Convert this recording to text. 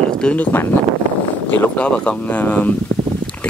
Tưới nước mạnh thì lúc đó bà con.